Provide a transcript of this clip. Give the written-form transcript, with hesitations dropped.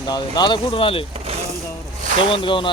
दादा दादा कुठून आले? चवंदगाव.